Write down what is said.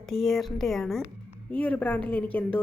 തിയറിന്റെയാണ്. ഈ ഒരു ബ്രാൻഡിൽ എനിക്ക് എന്തോ